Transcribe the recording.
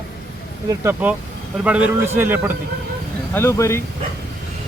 ഇതിട്ടപ്പോൾ ഒരുപാട് പേര് വിളിച്ച് ശല്യപ്പെടുത്തി. അതിലുപരി.